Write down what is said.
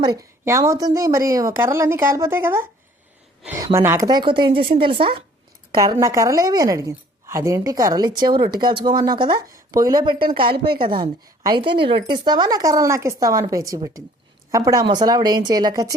మరి ఏమవుతుంది? మరి కర్రలన్నీ కాలిపోతాయి కదా. మా నాకతాయి ఏం చేసింది తెలుసా? నా కర్రలేవి అని అడిగింది. అదేంటి కర్రలు ఇచ్చావు, రొట్టి కాల్చుకోమన్నావు కదా, పొయ్యిలో పెట్టాను కాలిపోయి కదా అంది. అయితే నీ రొట్టి ఇస్తావా, నా కర్రలు నాకు ఇస్తావా అని పేచి పెట్టింది. అప్పుడు ఆ ముసలావిడ ఏం చేయలేక